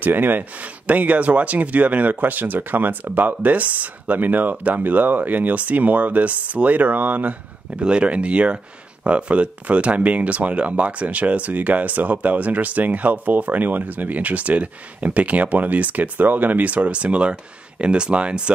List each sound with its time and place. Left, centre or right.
0.0 s speech: right
7.8 s speech: right